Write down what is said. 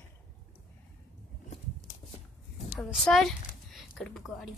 On the side, got a Bugatti.